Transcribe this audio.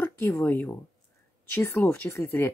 Подчеркиваю, число в числителе.